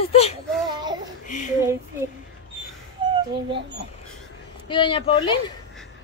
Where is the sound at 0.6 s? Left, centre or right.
Centre.